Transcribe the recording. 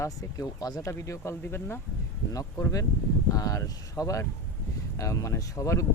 আছে, কেউ অযথা ভিডিও কল দিবেন না, নক করবেন। আর সবার মানে সবার।